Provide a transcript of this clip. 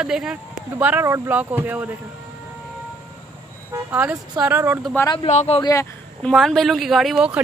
देखें दोबारा road block हो गया, वो देखें आगे सारा रोड दोबारा ब्लॉक हो गया है। नुमान भाई की गाड़ी वो खड़ी।